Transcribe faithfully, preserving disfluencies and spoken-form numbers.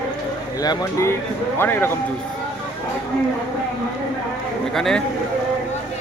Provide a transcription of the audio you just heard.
lemon tea, অনেক রকম juice এখানে।